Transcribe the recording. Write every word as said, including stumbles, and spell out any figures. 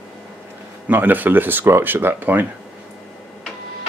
Not enough to lift a squelch at that point.